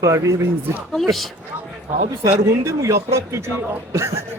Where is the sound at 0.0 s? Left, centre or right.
Right.